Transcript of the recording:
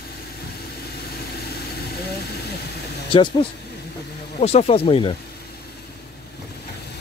Ce a spus? O să aflați mâine.